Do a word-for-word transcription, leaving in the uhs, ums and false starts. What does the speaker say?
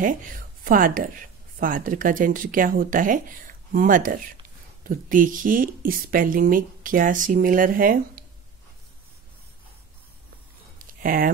है father. Father का gender क्या होता है? मदर। तो देखिए इस स्पेलिंग में क्या सिमिलर है, M.